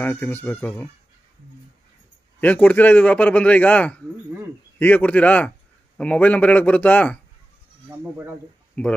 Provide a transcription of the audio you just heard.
ಚೆನ್ನಾಗಿ ತಿನ್ನಿಸ್ಬೇಕು ಅದು. ಏನು ಕೊಡ್ತೀರಾ ಇದು ವ್ಯಾಪಾರ ಬಂದರೆ ಈಗ? ಈಗ ಕೊಡ್ತೀರಾ? ಮೊಬೈಲ್ ನಂಬರ್ ಹೇಳಕ್ಕೆ ಬರುತ್ತಾ? ನಮ್ಮ ಬರೋದು. ಬರಲ್ಲ.